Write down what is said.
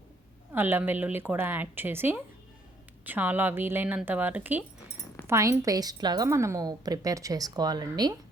అల్లం వెల్లుల్లి కూడా యాడ్ చేసి చాలా వీలైనంత వరకు ఫైన్ పేస్ట్ లాగా మనము ప్రిపేర్ చేసుకోవాలండి.